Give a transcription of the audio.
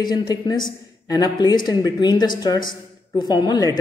In thickness and are placed in between the struts to form a lattice.